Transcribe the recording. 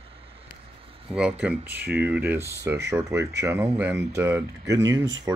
Welcome to this shortwave channel, and good news for